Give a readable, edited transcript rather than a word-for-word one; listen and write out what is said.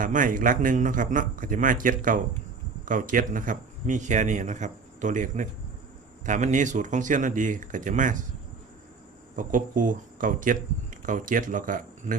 ถ้ามาอีกหลักหนึ่งเนาะครับเนาะก็จะมา79 97นะครับ มีแค่นี้นะครับ ตัวเลขนึก ถ้ามันหนี้สูตรของเซียนนาดีก็จะมา ประกบคู่97 97แล้วก็